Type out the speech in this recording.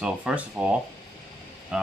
So first of all,